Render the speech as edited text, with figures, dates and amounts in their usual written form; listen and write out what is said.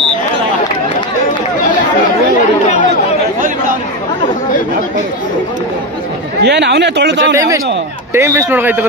ಏನ್ ಅವನೇ ತೊಳ್ದ time waste ನೋಡ್ಕಾಯ್ತು.